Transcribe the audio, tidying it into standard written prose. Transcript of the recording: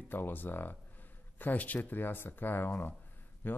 Pitalo za kaj je s četiri asa, kaj je ono. I